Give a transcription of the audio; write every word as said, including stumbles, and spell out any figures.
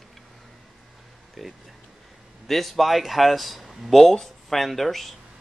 Okay. This bike has both fenders.